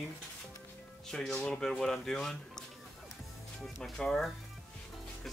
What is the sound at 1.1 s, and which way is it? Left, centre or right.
Speech, centre.